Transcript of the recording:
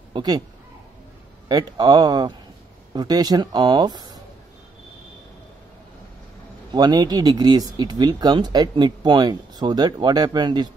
Okay, at a rotation of 180 degrees it will comes at midpoint. So that what happened, this